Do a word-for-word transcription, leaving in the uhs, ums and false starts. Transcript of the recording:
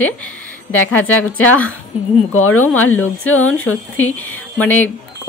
দেখা যাক, যা গরম আর লোকজন সত্যি মানে।